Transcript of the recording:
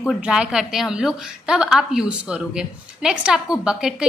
को ड्राई करते हैं हम लोग, तब आप यूज़ करोगे। नेक्स्ट आपको बकेट का।